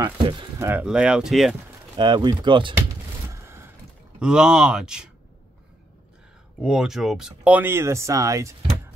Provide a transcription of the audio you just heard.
Attractive layout here. We've got large wardrobes on either side.